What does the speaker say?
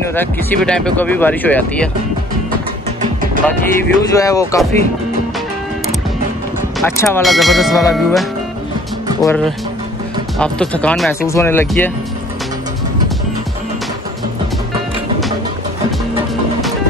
होता है, किसी भी टाइम पे कभी बारिश हो जाती है। बाकी व्यू जो है वो काफ़ी अच्छा वाला, ज़बरदस्त वाला व्यू है। और अब तो थकान महसूस होने लगी है।